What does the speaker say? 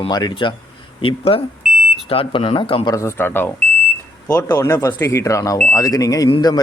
மாறிடுச்சா? இப்போ ஸ்டார்ட் பண்ணோன்னா compressor start ஆகும். போட்ட உடனே first heater on ஆகும். அதுக்கு நீங்கள் இந்த